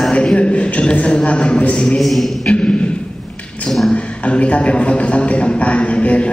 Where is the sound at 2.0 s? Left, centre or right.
Centre.